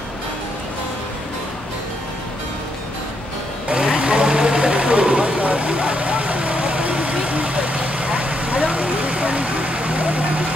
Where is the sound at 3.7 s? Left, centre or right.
Right.